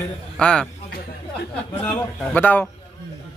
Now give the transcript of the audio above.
हाँ बताओ।